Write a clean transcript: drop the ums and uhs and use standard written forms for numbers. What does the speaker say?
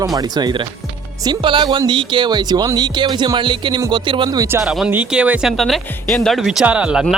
ಮಾಡಿ ಸ್ನೇಹಿತರೆ. ಸಿಂಪಲ್ ಆಗಿ ಒಂದು eKYC ಮಾಡಲಿಕ್ಕೆ ನಿಮ್ಗೆ ಗೊತ್ತಿರುವಂಥ ವಿಚಾರ. ಒಂದು eKYC ಅಂತಂದರೆ ಏನು ದೊಡ್ಡ ವಿಚಾರ ಅಲ್ಲ.